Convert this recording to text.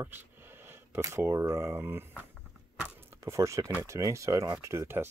Works before shipping it to me, so I don't have to do the test.